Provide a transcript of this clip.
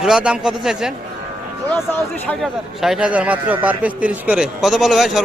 জোড়া দাম কত চাইছেন? 60,000। 60,000 মাত্র, পার পিস 30 করে। কত বলো ভাই?